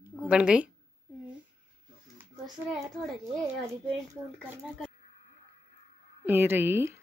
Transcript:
बन गई। बस रहा थोड़ा जे अभी पेंट पूंट करना। ये रही।